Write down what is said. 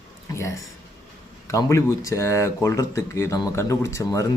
S, கம்பளி பூச்சை கொல்றதுக்கு நம்ம கண்டுபிடிச்ச மருந்து.